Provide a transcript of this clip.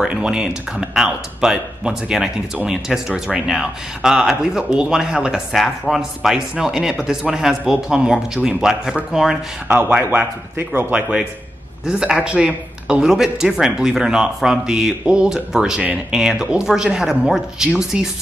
And wanting it to come out. But once again, I think it's only in test stores right now. I believe the old one had like a saffron spice note in it, but this one has bull plum, warm patchouli, and black peppercorn, white wax with a thick rope-like wicks. This is actually a little bit different, believe it or not, from the old version. And the old version had a more juicy,